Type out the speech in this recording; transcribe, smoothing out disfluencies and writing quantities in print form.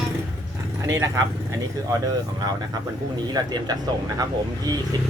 อันนี้นะครับ อันนี้คือออเดอร์ของเรานะครับ วันพรุ่งนี้เราเตรียมจัดส่งนะครับผม